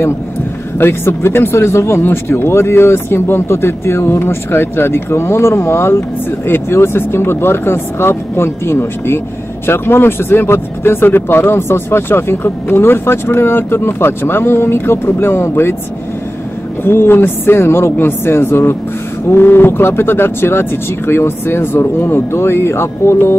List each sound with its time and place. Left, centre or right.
0.7 s speech: left
16.8 s speech: left